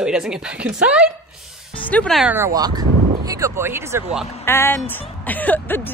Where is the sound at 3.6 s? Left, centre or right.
Right.